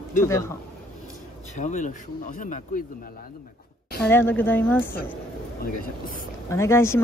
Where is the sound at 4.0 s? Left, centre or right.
Centre.